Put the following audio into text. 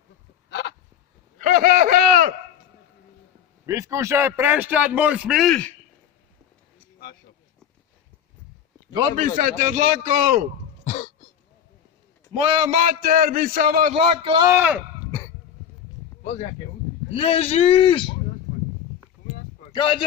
Vyskúšaj prešťať môj smích! Kto by sa ťa zlakol? Moja mater by sa ma zlakla! Pozri, aké úsy. Ježiš! Kade?